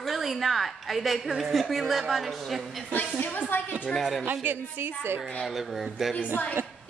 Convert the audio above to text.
Really not. We live on a ship. It's like it was like in We're not in a ship. I'm getting seasick. We're in our living room. Devin. He's like.